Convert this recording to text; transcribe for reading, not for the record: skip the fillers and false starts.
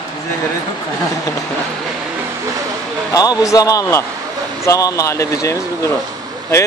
Bize göre yok. Ama bu zamanla halledeceğimiz bir durum. Evet.